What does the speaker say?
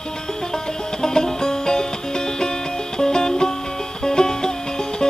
(no speech)